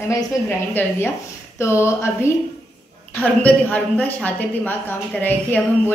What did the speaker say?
मैं इसमें ग्राइंड कर दिया। तो अभी हरुम का शातिर दिमाग काम कर रहा है कि अब हम।